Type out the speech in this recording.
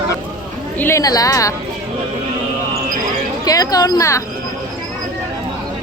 ಇಲ್ಲೇನಲ್ಲ ಕೇಳ್ಕೊಣ್ಣ.